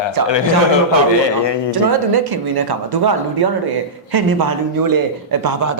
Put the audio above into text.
အရောင်တွေမပါဘူးပေါ့နော်ကျွန်တော်လည်းသူနဲ့ခင်မင်တဲ့ခါမှာသူကလူတယောက်နဲ့တည်းဟဲ့နင်ဘာလူမျိုးလဲဘာဘာ။